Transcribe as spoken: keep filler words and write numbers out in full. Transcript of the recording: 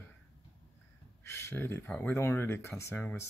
Shady part. We don't really concern with.